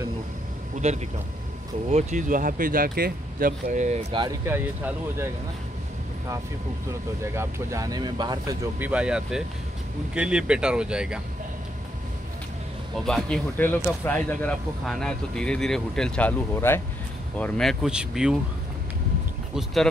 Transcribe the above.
उधर दिखाऊँ तो वो चीज़ वहाँ पे जाके जब गाड़ी का ये चालू हो जाएगा ना तो काफ़ी खूबसूरत हो जाएगा। आपको जाने में बाहर से जो भी भाई आते हैं उनके लिए बेटर हो जाएगा। और बाकी होटलों का प्राइस अगर आपको खाना है तो धीरे धीरे होटल चालू हो रहा है। और मैं कुछ व्यू उस तरफ।